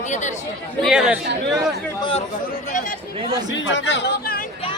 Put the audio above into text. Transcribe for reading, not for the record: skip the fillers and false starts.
Priyadarshi. Yoga and.